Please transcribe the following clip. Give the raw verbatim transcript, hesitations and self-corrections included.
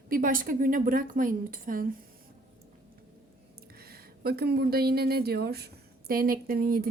Bir başka güne bırakmayın lütfen. Bakın burada yine ne diyor? Değneklerin yedi.